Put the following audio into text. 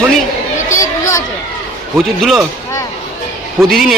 শুনি। নিচে ধুলো আছে। প্রচুর ধুলো। হ্যাঁ। প্রতিদিন।